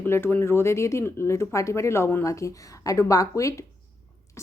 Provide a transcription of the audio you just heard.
এগুলো একটুখানি রোদে দিয়ে দিই, একটু ফাটিয়ে ফাটিয়ে লবণ মাখিয়ে, আর একটু বাকুইট।